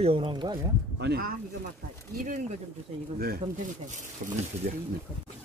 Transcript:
연한 거 아니야? 아니. 아, 이거 맞다. 이런 거 좀 주세요. 이거 네. 검정색. 검정색이야. 네.